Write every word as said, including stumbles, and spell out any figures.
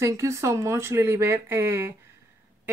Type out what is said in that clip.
Thank you so much, Lilibet. Eh,